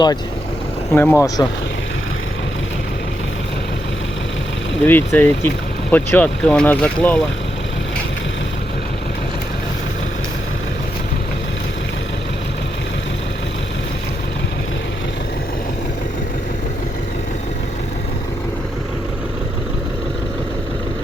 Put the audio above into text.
Нема що. Дивіться, які початки вона заклала.